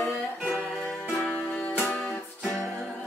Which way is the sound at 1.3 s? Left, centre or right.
Left.